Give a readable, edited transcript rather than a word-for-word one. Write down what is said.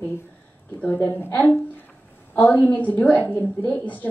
Gitu. And all you need to do at the end of the day is just